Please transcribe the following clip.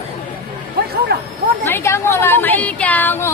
Mei kya ngo lai, mei kya ngo.